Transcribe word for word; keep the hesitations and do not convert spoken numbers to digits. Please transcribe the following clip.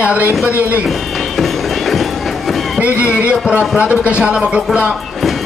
ಆದರೆ ಹಿಂಬದಿಯಲ್ಲಿ ಪಿಜಿ ಹಿರಿಯ ಪ್ರಾಥಮಿಕ ಶಾಲಾ ಮಕ್ಕಳು ಕೂಡ.